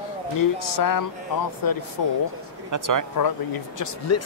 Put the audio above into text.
New SAM R34. That's right. Product that you've just literally